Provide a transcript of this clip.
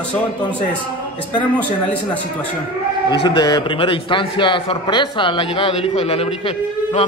Entonces, esperemos y analicen la situación. Lo dicen de primera instancia, sorpresa la llegada del hijo del alebrije.